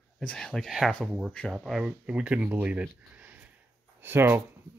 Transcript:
It's like half of a workshop. We couldn't believe it. So.